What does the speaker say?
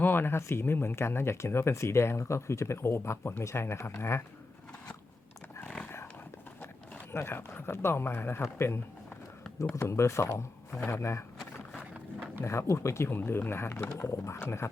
ห้อนะครับ สีไม่เหมือนกันนะอย่าเขียนว่าเป็นสีแดงแล้วก็คือจะเป็นโอบักหมดไม่ใช่นะครับนะ ครับแล้วก็ต่อมานะครับเป็น ลูกกระสุนเบอร์2นะครับนะ ครับอุ๊ยเมื่อกี้ผมลืมนะฮะดูโอบักนะครับ